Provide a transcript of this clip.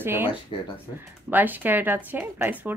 22 carat আছে। 22 carat আছে, price.